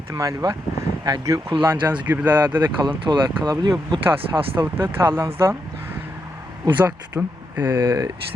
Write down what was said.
İhtimali var. Yani kullanacağınız gübrelerde de kalıntı olarak kalabiliyor. Bu tarz hastalıkları tarlanızdan uzak tutun. İşte.